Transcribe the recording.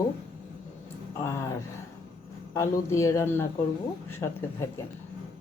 আর আলু দিয়ে রান্না করব, সাথে থাকেন।